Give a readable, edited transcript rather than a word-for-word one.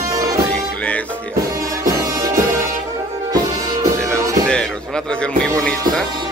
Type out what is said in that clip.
A la iglesia de Landero. Es una tradición muy bonita.